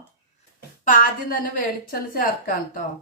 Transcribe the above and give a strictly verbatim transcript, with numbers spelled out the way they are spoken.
അപ്പൊ ആദ്യം തന്നെ വെളിച്ചെണ്ണ ചേർക്കാം കേട്ടോ.